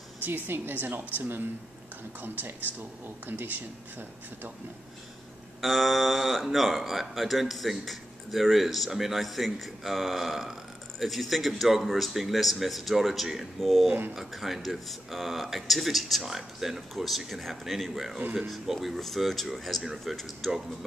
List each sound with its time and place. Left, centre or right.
0.2 s a woman's voice: right
5.6 s speech: centre